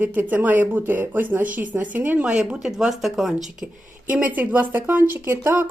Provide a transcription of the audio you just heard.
Це має бути ось на 6 насінин, має бути 2 стаканчики. І ми ці 2 стаканчики так.